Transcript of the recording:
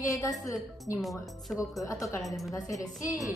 毛出すにもすごく後からでも出せるし、